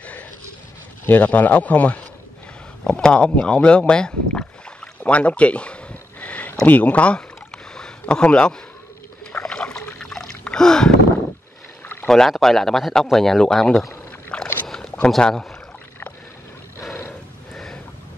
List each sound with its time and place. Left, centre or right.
1.0 s speech: left
2.8 s boat: centre
6.6 s speech: centre
7.7 s a sound: centre
9.3 s rowboat: centre
9.9 s a sound: centre
12.1 s speech: centre
14.3 s boat: centre
14.7 s a sound: centre
15.0 s speech: centre